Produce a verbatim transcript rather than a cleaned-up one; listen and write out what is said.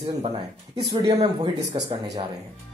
बनाए। इस वीडियो में हम वही डिस्कस करने जा रहे हैं।